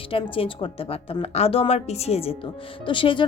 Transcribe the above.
সেটা আমি চেঞ্জ করতে পারতাম না, আদৌ আমার পিছিয়ে যেত। তো সেই জন্য।